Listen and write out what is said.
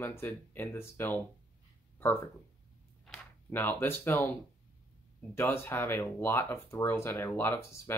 In this film perfectly. Now, this film does have a lot of thrills and a lot of suspense.